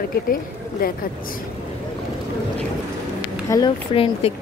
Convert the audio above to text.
মার্কেটে দেখাচ্ছি। Hello friend, দেখতে।